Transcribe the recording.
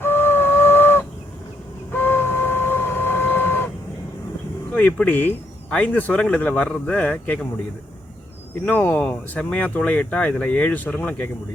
So இப்படி 5 ஸ்வரங்கள் இதில் வர்றதை கேட்க முடியுது. இன்னும் செம்மையாக துளையிட்டால் இதில் 7 ஸ்வரங்களும் கேட்க முடியும்.